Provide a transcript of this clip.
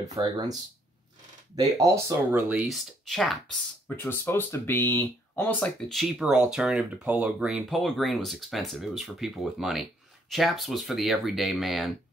Fragrance. They also released Chaps, which was supposed to be almost like the cheaper alternative to Polo Green. Polo Green was expensive. It was for people with money. Chaps was for the everyday man.